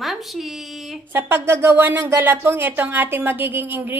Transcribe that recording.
Mamshi! Sa paggagawa ng galapong, ito ang ating magiging ingredients.